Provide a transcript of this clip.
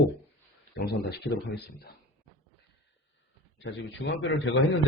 영상 다시 켜도록 하겠습니다. 자, 지금 중앙뼈를 제거했는데.